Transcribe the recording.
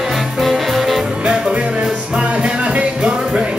Mandolin is my hand, I ain't gonna break.